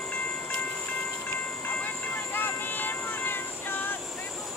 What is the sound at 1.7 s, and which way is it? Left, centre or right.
Vehicle, left.